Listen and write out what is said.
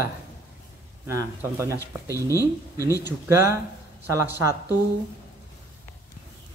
Nah, contohnya seperti ini. Ini juga salah satu.